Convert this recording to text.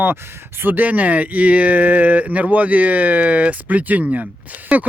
судини і нервові сплетіння.